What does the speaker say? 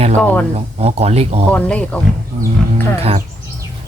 ก่อน อ๋อก่อนเลขออก ก่อนเลขออก อืม ค่ะ ครับ